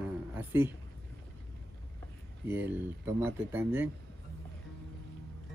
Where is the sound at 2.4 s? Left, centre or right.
Centre.